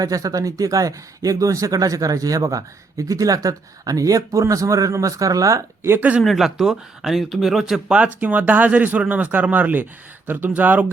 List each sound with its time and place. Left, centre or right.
0.0 s speech: right
6.0 s speech: right
6.2 s speech: centre; by 10.9 s right